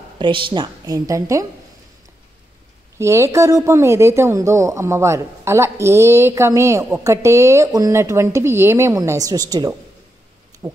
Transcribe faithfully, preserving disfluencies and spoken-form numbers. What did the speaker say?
ప్రశ్న ఏంటంటే, ఏకరూపం ఏదైతే ఉందో అమ్మవారు, అలా ఏకమే ఒకటే ఉన్నటువంటివి ఏమేమి ఉన్నాయి సృష్టిలో?